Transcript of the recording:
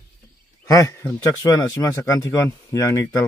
Hai, rimchaksoa na·simang sakantikon, ia angni gital.